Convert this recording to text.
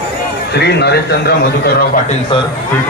Shri Nareshchandra Madhukarrao Patil sir.